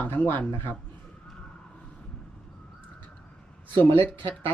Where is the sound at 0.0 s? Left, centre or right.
Left.